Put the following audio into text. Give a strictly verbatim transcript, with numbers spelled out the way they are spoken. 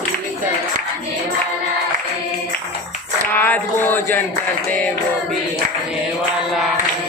साथ भोजन करते वो भी आने वाला है।